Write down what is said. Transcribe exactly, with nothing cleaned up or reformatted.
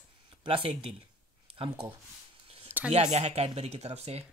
Plus एक दिल हमको दिया गया है कैडबरी की तरफ से।